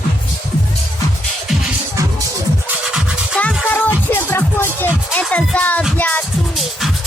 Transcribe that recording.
Там, короче, проходит это зал для тур.